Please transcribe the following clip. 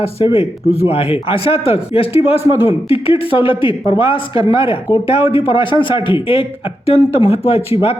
सेवेत रुजू आहे. अशातच एसटी बसमधून तिकीट सवलतीत प्रवास करणाऱ्या कोट्यावधी प्रवाशांसाठी एक अत्यंत महत्वाची बातमी.